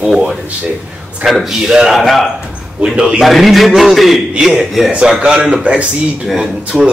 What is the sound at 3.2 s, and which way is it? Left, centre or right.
A man's voice, centre.